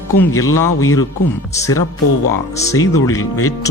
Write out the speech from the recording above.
எல்லா உயிருக்கும் சிறப்போவா செய்தொழில் வேற்று.